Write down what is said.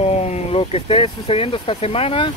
Con lo que esté sucediendo esta semana.